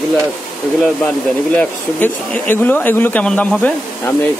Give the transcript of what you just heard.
এগুলো বাড়ি দেন, এগুলো 120। এগুলো কেমন দাম হবে? আপনি।